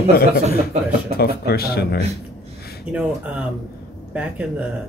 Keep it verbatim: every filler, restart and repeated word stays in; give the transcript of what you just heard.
That's a good question. Tough question, Um, right? You know, um, back in the